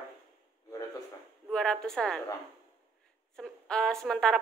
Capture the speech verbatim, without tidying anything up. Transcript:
dua ratus lah. dua ratusan. Orang. Sem- uh, sementara.